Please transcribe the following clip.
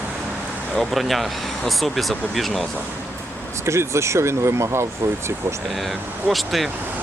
Обрання особі запобіжного заходу. Скажіть, за що він вимагав ці кошти? Кошти.